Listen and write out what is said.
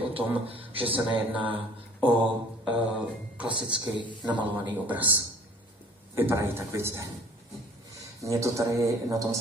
O tom, že se nejedná o klasicky namalovaný obraz. Vypadají tak, vidíte. Mě to tady na tom.